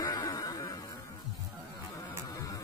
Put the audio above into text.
(no speech)